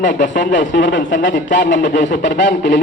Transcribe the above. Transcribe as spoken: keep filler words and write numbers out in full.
एकदा सोमजाई श्रीवर्धन संघाची चार नंबर जर्सी प्रदान केलेली.